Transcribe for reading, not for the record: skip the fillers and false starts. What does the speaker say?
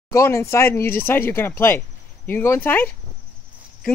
Going inside and you decide you're going to play. You can go inside? You can